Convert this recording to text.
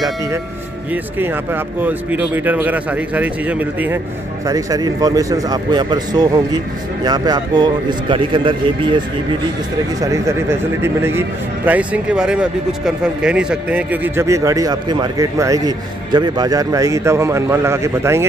जाती है। ये इसके यहाँ पर आपको स्पीडोमीटर वगैरह सारी सारी चीज़ें मिलती हैं, सारी सारी इन्फॉर्मेशन आपको यहाँ पर शो होंगी। यहाँ पे आपको इस गाड़ी के अंदर ABS, EBD इस तरह की सारी सारी फैसिलिटी मिलेगी। प्राइसिंग के बारे में अभी कुछ कंफर्म कह नहीं सकते हैं, क्योंकि जब ये गाड़ी आपके मार्केट में आएगी, जब ये बाज़ार में आएगी, तब हम अनुमान लगा के बताएंगे।